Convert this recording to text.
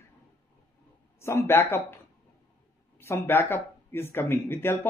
Some backup is coming. With help